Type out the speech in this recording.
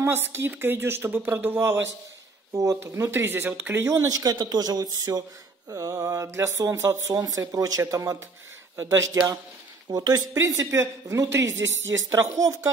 Москитка идет, чтобы продувалось. Вот. Внутри здесь вот клееночка, это тоже вот все для солнца, от солнца и прочее, там от дождя. Вот. То есть, в принципе, внутри здесь есть страховка.